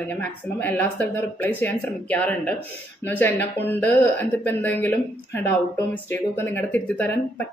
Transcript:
ഞാൻ മാക്സിമം എല്ലാ സ്ഥലത്തും റിപ്ലൈ ചെയ്യാൻ ശ്രമിക്കാറുണ്ട്. എന്ന് വെച്ചാൽ എന്നെ കൊണ്ട് എന്തിപ്പോൾ എന്തെങ്കിലും ഡൗട്ടോ മിസ്റ്റേക്കോ ഒക്കെ നിങ്ങളുടെ തിരുത്തി തരാൻ.